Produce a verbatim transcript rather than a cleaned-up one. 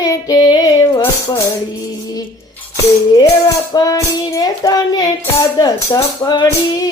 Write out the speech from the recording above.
ટેવ પડી, ટેવ પડી રે તને આદત પડી.